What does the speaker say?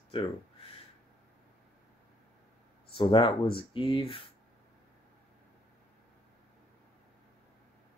Too. So that was Eve.